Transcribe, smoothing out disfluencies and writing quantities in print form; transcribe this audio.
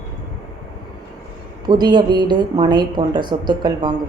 புதிய வீடு, மனை போன்ற சொத்துக்கள் வாங்குவீர்கள்.